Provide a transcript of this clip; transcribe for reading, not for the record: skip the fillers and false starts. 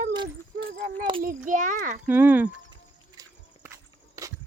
ಮುಗಿಸೋದನ್ನ ಇಲ್ಲಿದ್ಯಾ? ಹ್ಞೂ.